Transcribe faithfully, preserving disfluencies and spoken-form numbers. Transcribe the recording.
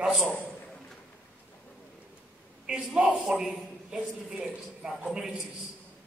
That's all. It's love for the less privileged in our communities.